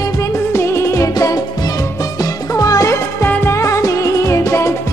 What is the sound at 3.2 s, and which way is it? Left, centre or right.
Music, left.